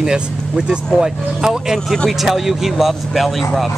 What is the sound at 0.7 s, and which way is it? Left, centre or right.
Speech, centre.